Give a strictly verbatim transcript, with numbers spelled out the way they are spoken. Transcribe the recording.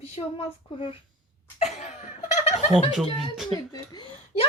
Bir şey olmaz, kurur. Çok gitti. Gelmedi. Ya.